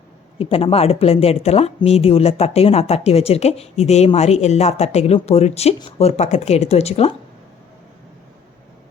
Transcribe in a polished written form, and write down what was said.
இப்போ நம்ம அடுப்புலேருந்து எடுத்துடலாம். மீதி உள்ள தட்டையும் நான் தட்டி வச்சுருக்கேன். இதே மாதிரி எல்லா தட்டைகளும் பொரித்து ஒரு பக்கத்துக்கு எடுத்து வச்சுக்கலாம்.